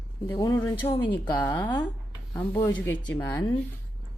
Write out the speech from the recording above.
근데 오늘은 처음이니까 안 보여주겠지만.